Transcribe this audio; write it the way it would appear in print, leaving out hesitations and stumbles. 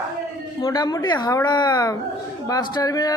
মোটামুটি Howrah bus terminal.